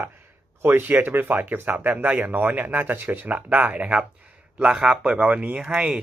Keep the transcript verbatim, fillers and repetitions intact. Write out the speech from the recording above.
โครเอเชียจะเป็นฝ่ายเก็บ สาม แต้มได้อย่างน้อยเนี่ยน่าจะเฉือนชนะได้นะครับ ราคาเปิดมาวันนี้ให้